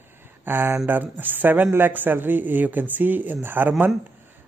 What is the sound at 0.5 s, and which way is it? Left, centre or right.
A man's voice, right.